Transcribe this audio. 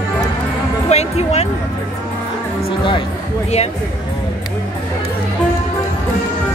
21? Is he guy? Yeah.